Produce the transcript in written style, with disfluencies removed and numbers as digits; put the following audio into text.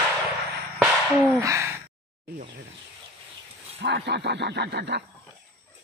Oh.